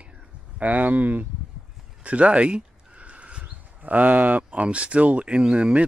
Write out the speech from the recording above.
Today, I'm still in the